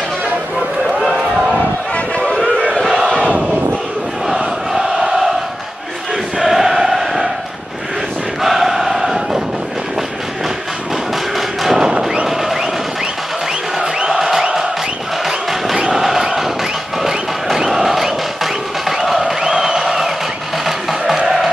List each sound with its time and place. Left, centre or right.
0.9 s crowd: centre
2.1 s music: centre
2.8 s crowd: centre
3.3 s a sound: centre
4.4 s crowd: centre
6.4 s choir: centre
8.4 s crowd: centre
11.3 s thump: centre
11.8 s a sound: centre
13.7 s music: centre